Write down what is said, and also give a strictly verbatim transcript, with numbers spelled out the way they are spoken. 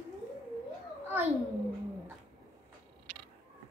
Ay.